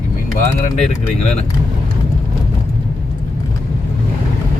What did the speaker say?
மீன் வாங்குறண்டே இருக்கிறீங்களே என்ன?